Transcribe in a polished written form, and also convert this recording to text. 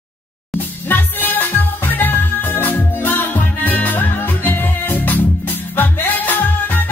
Nhasi vanobuda, mangwana vabude. Vapenyu.